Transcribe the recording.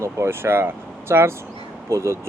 পয়সা চার্জ প্রযোজ্য।